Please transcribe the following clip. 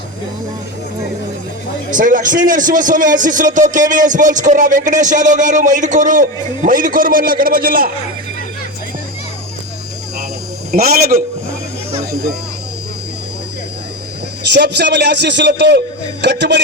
శ్రీ లక్ష్మీ నరసింహస్వామి ఆశీస్సులతో కేవీఎస్ బోల్స్ కుర్రా వెంకటేష్ యాదవ్ గారు, మైదుకూరు మండలం, కడప జిల్లా. 4. శోభశామలి ఆశీస్సులతో కట్టుబడి.